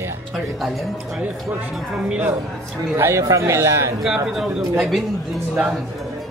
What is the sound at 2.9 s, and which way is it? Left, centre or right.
A man's voice, right.